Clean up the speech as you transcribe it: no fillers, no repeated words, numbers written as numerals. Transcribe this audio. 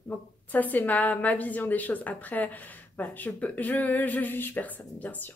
Donc ça, c'est ma vision des choses. Après, voilà, je juge personne, bien sûr.